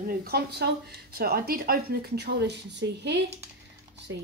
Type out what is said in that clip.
New console. So I did open the controller, as you can see here. See.